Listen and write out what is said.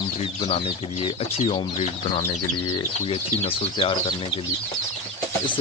Breed बनाने के लिए, अच्छी होम ब्रीड बनाने के लिए, कोई अच्छी नस्ल तैयार करने के लिए। इस।